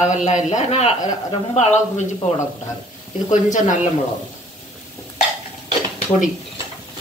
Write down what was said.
அதெல்லாம் இல்லை, ஆனால் ரொம்ப அளவுக்கு மிஞ்சி போடக்கூடாது. இது கொஞ்சம் நல்ல மிளகு பொடி.